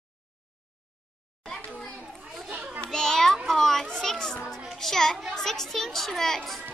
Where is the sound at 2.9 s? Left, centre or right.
Centre.